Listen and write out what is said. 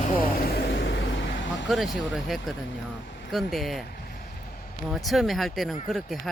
막 그런 식으로 했거든요. 근데 처음에 할 때는 그렇게.